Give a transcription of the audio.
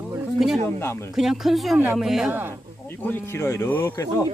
큰 수염 나물. 그냥 큰 수염 나무예요? 이 꽃이 길어요. 이렇게 해서.